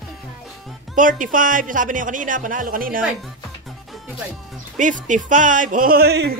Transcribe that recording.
45. Sabi niyo kanina, panalo kanina. 55. 55. Oy!